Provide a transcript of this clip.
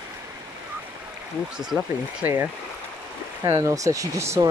Water's lovely and clear. Eleanor said she just saw